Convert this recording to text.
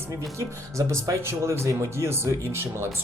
Які б забезпечували взаємодію з іншими ланцюгами.